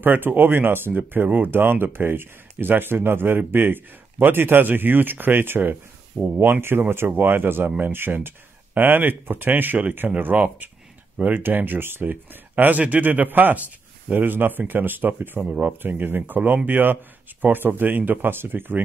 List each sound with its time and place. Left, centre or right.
0.0 s speech: right